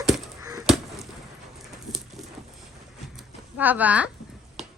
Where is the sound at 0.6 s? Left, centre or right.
Centre.